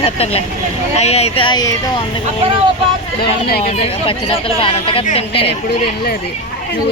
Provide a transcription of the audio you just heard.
అవి అయితే 100 బాగున్నాయి కదా. పచ్చి నత్తలు బాగానే ఉంటాయి కదా తింటే. నేను ఎప్పుడూ తినలేదు. నువ్వు.